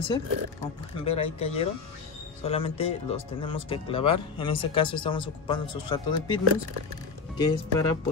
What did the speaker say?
Como pueden ver, ahí cayeron. Solamente los tenemos que clavar. En este caso estamos ocupando el sustrato de Pitmos, que es para